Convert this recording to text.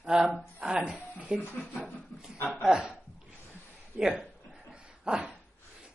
And yeah.